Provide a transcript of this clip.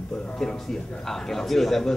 Galaxy 啊。啊，Galaxy。 Give example.